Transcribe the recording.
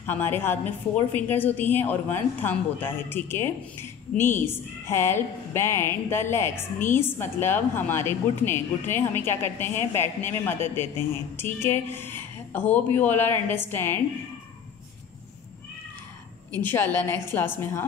हमारे हाथ में 4 फिंगर्स होती हैं और 1 थंब होता है, ठीक है। Knees help bend the legs. Knees मतलब हमारे घुटने, घुटने हमें क्या करते हैं, बैठने में मदद देते हैं, ठीक है। Hope you all are understand. इंशाअल्लाह नेक्स्ट क्लास में हम।